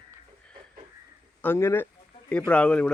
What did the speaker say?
അങ്ങനെ ഈ പ്രാവുകൾ ഇവിടെ.